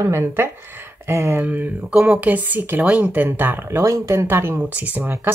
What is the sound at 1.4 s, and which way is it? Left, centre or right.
Speech, right.